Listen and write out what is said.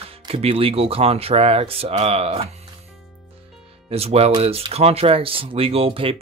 Could be legal contracts, as well as contracts, legal papers.